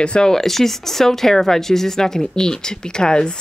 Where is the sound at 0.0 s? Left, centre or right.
Left.